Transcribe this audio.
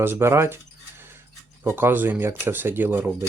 Розбирати. Показуємо, як це все діло робиться.